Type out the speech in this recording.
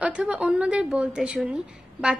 অথবা অন্যদের বলতে শুনি।